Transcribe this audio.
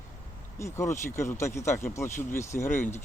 І, короче, кажу, так і так, я плачу 200 гривень, тільки.